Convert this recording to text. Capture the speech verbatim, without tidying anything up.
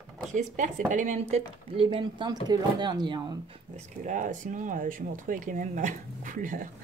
J'espère que c'est pas les mêmes têtes, les mêmes teintes que l'an dernier, hein, parce que là, sinon, euh, je me retrouve avec les mêmes euh, couleurs.